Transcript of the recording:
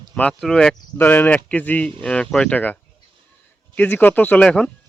মাত্র ধরেন 1 কেজি কয় টাকা? কেজি কত চলে এখন?